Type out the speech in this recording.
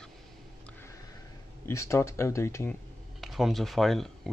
It starts updating from the file.